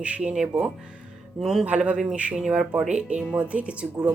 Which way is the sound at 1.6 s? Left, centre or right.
Right.